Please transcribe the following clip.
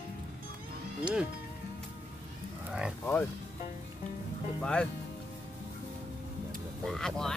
Ừ. Thôi. Tuyệt vời. Đã quá.